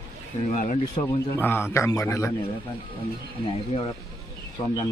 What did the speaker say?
उहाँहरूलाई पनि डिस्टर्ब हुन्छ। काम गर्नेलाई। अनि हामी पनि एउटा श्रमदान।